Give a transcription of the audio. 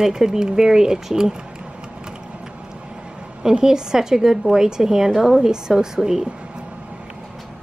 It could be very itchy. And he is such a good boy to handle. He's so sweet.